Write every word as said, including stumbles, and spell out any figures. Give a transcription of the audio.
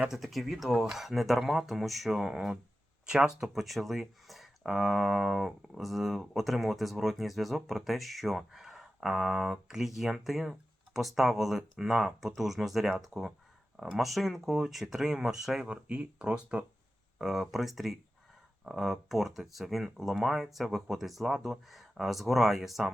Зняти таке відео не дарма, тому що часто почали а, з- отримувати зворотній зв'язок про те, що а, клієнти поставили на потужну зарядку машинку чи тример, шейвер, і просто е, пристрій е, портиться. Він ламається, виходить з ладу, е, згорає сам.